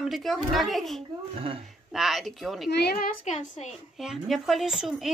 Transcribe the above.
Men det gjorde hun nok ikke. Nej, det gjorde hun ikke. Men jeg vil også gerne se. Ja, jeg prøver lige at zoome ind.